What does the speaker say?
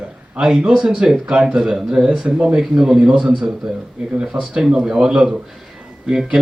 ಆ ಇನ್ನೋಸೆನ್ಸ್ ಕಾಣ್ತದೆ. ಅಂದರೆ ಸಿನಿಮಾ ಮೇಕಿಂಗಲ್ಲಿ ಒಂದು ಇನ್ನೋಸೆನ್ಸ್ ಇರುತ್ತೆ. ಯಾಕಂದರೆ ಫಸ್ಟ್ ಟೈಮ್ ನಾವು ಯಾವಾಗಲಾದರೂ.